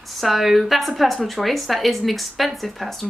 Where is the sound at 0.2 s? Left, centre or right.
Centre.